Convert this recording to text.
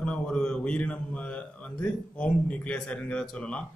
ஒரு உயிரினம் வந்து ஹோம் நியூக்ளியோசைடுங்கிறத சொல்லலாம்.